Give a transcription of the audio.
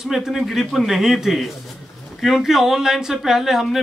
इसमें इतनी ग्रिप नहीं थी, क्योंकि ऑनलाइन से पहले हमने।